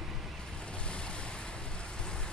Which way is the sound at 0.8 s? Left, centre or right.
Left.